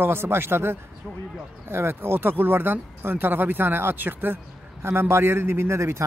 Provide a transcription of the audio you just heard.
Provası başladı. Çok iyi bir at. Evet, orta kulvardan ön tarafa bir tane at çıktı. Hemen bariyerin dibinde de bir tane.